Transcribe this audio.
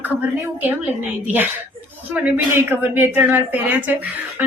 ખબર નહીં હું કેમ લઈને આવી હતી યાર, મને બી નહીં ખબર. બે ત્રણ વાર પહેર્યા છે.